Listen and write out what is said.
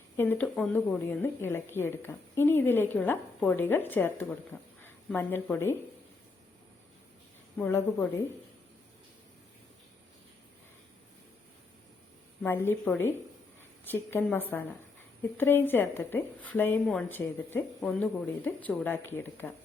എന്നിട്ട് ഒന്നുകൂടിയൊന്ന് ഇളക്കിയെടുക്കാം. ഇനി ഇതിലേക്കുള്ള പൊടികൾ ചേർത്ത് കൊടുക്കാം. മഞ്ഞൾപ്പൊടി, മുളക് പൊടി, മല്ലിപ്പൊടി, ചിക്കൻ മസാല ഇത്രയും ചേർത്തിട്ട് ഫ്ലെയിം ഓൺ ചെയ്തിട്ട് ഒന്നുകൂടി ഇത് ചൂടാക്കിയെടുക്കാം.